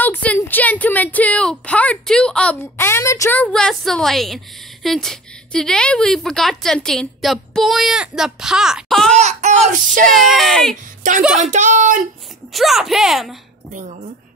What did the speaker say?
Folks and gentlemen, to part 2 of amateur wrestling. And today we forgot something. The boy in the pot. Pot of shame! Dun dun dun! Drop him!